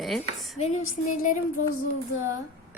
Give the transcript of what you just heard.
Evet. Benim sinirlerim bozuldu.